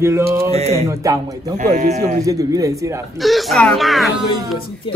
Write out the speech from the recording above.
Lɔ tlɛnnɔ tawun wɛ. Donc, je suis obligé de lui laisser la fille. Ah. Je soutiens.